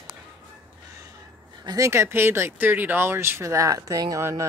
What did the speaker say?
I think I paid like $30 for that thing on